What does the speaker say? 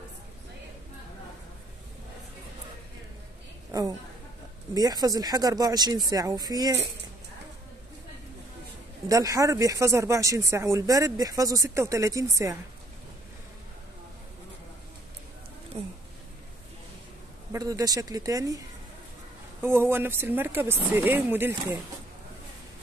اهو بيحفظ الحاجة 24 ساعة، وفي ده الحر بيحفظها 24 ساعة، والبارد بيحفظه 36 ساعة. اهو برضو ده شكل تاني، هو هو نفس الماركة بس إيه موديل تاني.